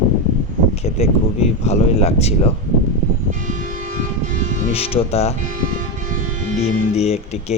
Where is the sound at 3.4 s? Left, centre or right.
Right.